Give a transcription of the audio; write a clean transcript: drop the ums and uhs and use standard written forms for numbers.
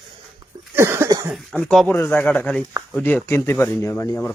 আমি কবরের জায়গাটা খালি ওইটা কিনতে পারিনি, মানে আমার।